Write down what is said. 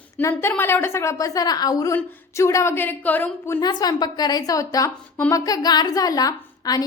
नंतर मला एवढा सगळा पसारा आवरून चिवडा वगैरे करून पुन्हा स्वयंपाक करायचा होता. मग मका गार झाला आणि.